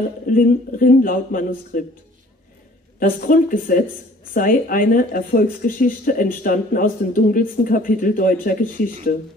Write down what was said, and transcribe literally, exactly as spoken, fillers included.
laut Manuskript. Das Grundgesetz sei eine Erfolgsgeschichte, entstanden aus dem dunkelsten Kapitel deutscher Geschichte.